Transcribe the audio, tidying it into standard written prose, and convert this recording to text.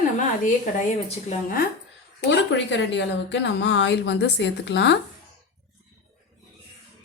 நம்ம அதே கடாயை வச்சுக்கலாங்க. ஒரு குழிக்கரண்டி அளவுக்கு நம்ம ஆயில் வந்து சேர்த்துக்கலாம்.